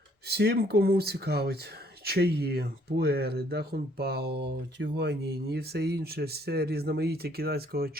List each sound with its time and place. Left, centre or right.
0.3 s speech: right